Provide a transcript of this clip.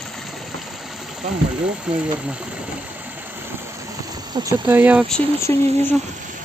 Там малек, наверное. А что-то я вообще ничего не вижу.